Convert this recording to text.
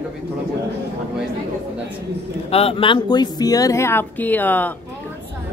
भी थोड़ा बहुत एडवाइस देता हूँ, that's it. Ma'am, कोई फियर है आपके?